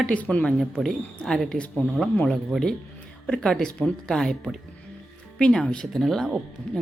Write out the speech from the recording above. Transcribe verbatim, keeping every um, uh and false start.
Teaspoon മഞ്ഞൾപ്പൊടി, അര ടീസ്പൂണോളം മുളക് പൊടി, ഒരു കാ ടീസ്പൂൺ കായപ്പൊടി, പിന്നെ ആവശ്യത്തിനുള്ള ഉപ്പും.